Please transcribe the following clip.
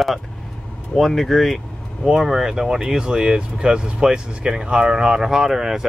About 1 degree warmer than what it usually is because this place is getting hotter and hotter and hotter, and as